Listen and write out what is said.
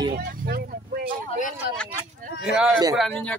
Mira, pura niña.